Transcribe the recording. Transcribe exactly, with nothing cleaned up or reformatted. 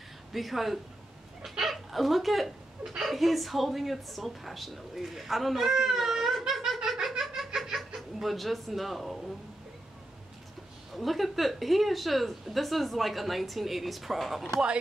Because look at, he's holding it so passionately. I don't know if he knows, but just know. Look at the, he is just, this is like a nineteen eighties prom. Like,